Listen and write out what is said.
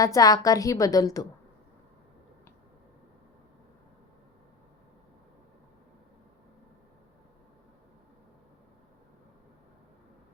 आकारही बदलतो.